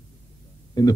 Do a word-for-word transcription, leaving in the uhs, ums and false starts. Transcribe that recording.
In the